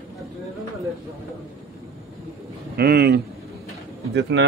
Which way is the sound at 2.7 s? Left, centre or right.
Right.